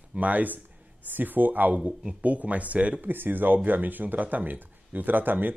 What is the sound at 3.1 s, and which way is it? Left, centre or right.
Speech, right.